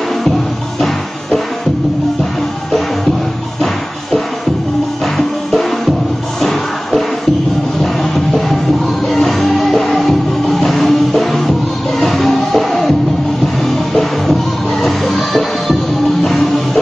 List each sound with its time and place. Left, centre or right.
0.7 s music: centre
5.0 s music: centre
14.8 s music: centre